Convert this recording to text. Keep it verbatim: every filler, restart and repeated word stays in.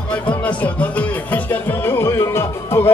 Hayvanla sevdalıyım hiç gelmiyor oyuna. Bu.